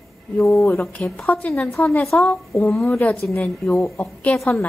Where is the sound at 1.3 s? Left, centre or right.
Left.